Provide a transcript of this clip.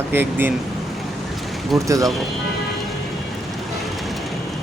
একদিন ঘুরতে যাব।